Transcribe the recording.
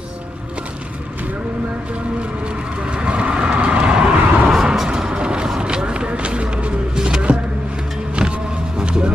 Masuk.